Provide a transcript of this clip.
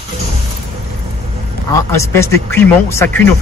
Un espèce de cuisson, ça cuit.